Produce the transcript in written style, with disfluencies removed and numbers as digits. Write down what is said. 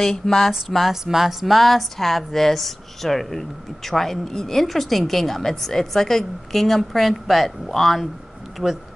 Must, must, must, must have this sort of try interesting gingham. It's like a gingham print, but on with